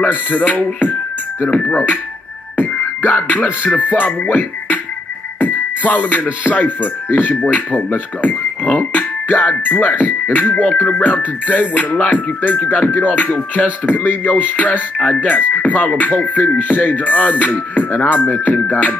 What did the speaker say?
Bless to those that are broke. God bless to the far away. Follow me in the cipher. It's your boy Poe. Let's go. Huh? God bless. If you walking around today with a lot you think you got to get off your chest to relieve your stress, I guess. Follow Pope 50 Shades of Ugly. And I mention God.